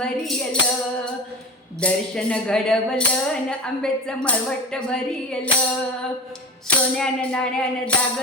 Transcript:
भरियल. दर्शन घडवलं न आंब्याचं मळवट भरियल. सोन्यान नाण्यान दाग.